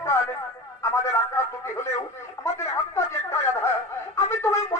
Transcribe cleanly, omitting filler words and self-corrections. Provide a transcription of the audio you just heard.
আমাদের আকার দুটি হলেও আমাদের আত্মা যে একটা আধার। আমি তোমায়।